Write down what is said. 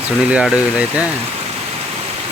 సునీల్ గాడు వీళ్ళైతే.